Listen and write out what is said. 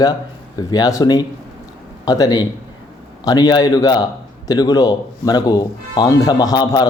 వ్యాసుని, అతని అనుయాయులుగా తెలుగులో మనకు ఆంధ్ర మహాభారత.